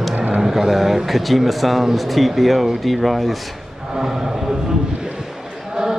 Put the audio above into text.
And we've got a Kojima-san's TVO D-Rise.